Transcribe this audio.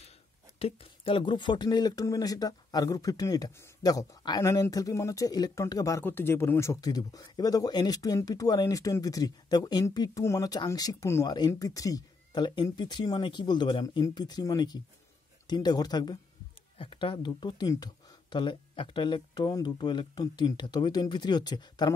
ঠিক, তাহলে group 14-এর electron বিন্যাস এটা আর গ্রুপ 15 এটা। দেখো আয়ন এনথ্যালপি মানে হচ্ছে ইলেকট্রনটাকে বার করতে যে পরিমাণ শক্তি দিব। এবার দেখো NH2 np2 আর NH2 np3। দেখো np2 মানে হচ্ছে আংশিক পূর্ণ, আর np3, তাহলে np3 মানে কি বলতে পারি আমি? np3 মানে কি, তিনটা ঘর থাকবে, একটা দুটো তিনটো, তাহলে একটা ইলেকট্রন দুটো ইলেকট্রন তিনটা, তবেই তো np3 হচ্ছে। তার মানে।